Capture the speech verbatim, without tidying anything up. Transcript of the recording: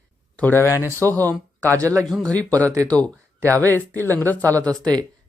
थोड्या वेळाने सोहम काजलला घेऊन घरी परत येतो. त्यावेळेस ती लंगडत चालत असते.